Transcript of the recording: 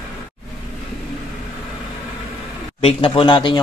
Bake na po natin yung